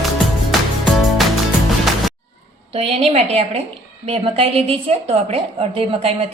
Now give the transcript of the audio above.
તો એની માટે આપણે બે મકાઈ લીધી છે. તો આપણે અડધી મકાઈમાંથી.